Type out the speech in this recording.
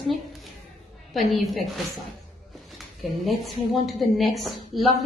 में पन्नी इफेक्ट के साथ। Okay, let's move on to the next lovely.